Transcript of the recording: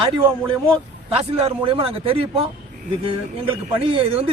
RTO மூலியமோ tahsildar மூலியமோ நாங்கள் தெரிவிப்போம். இதுக்கு எங்களுக்கு பணி இது வந்து.